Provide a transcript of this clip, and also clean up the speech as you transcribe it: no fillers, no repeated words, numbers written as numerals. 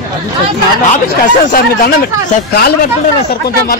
ఆఫీస్కి వస్తాను సార్, మీ దండం సార్, కాళ్ళు పట్టుకుంటున్నా సార్ కొంచెం.